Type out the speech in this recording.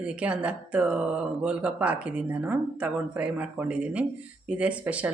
ಇದಕ್ಕೆ ಒಂದು 10 ಗೋಲ್ಗಪ್ಪ ಹಾಕಿದ್ದೀನಿ ನಾನು, ತಗೊಂಡು ಫ್ರೈ ಮಾಡ್ಕೊಂಡಿದ್ದೀನಿ. ಇದೇ ಸ್ಪೆಷಲ್.